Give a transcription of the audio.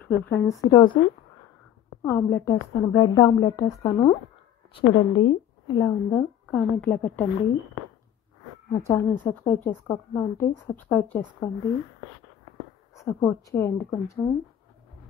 Friends, ఈరోజు omelette వేస్తాను, bread omelette వేస్తాను. చూడండి ఎలా ఉందో కామెంట్లో పెట్టండి. మా ఛానల్ సబ్స్క్రైబ్ చేసుకోకుండా ఉంటే సబ్స్క్రైబ్ చేసుకోండి, సపోర్ట్ చేయండి కొంచెం.